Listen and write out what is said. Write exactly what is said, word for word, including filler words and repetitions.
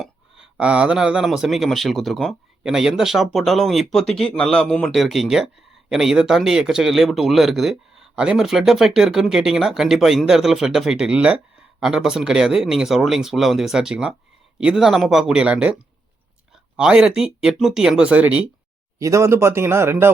அதனால தான் நம்ம செமி கமர்ஷியல் கொடுத்துருக்கோம். ஏன்னா எந்த ஷாப் போட்டாலும் இப்போதைக்கு நல்லா மூவ்மெண்ட் இருக்குது இங்கே. ஏன்னா இதை தாண்டி எக்கச்சக்க லேஅவுட் உள்ளே இருக்குது. அதே மாதிரி ஃப்ளட் எஃபெக்ட் இருக்குன்னு கேட்டிங்கன்னா, கண்டிப்பாக இந்த இடத்துல ஃப்ளட் எஃபெக்ட் இல்லை, ஹண்ட்ரட் பர்சன்ட் கிடையாது. நீங்கள் சரௌண்டிங்ஸ் ஃபுல்லாக வந்து விசாரிச்சிக்கலாம். இதுதான் நம்ம பார்க்கக்கூடிய லேண்டு. ஆயிரத்தி எட்நூற்றி எண்பது சதுரடி. இதை வந்து பார்த்தீங்கன்னா ரெண்டாக.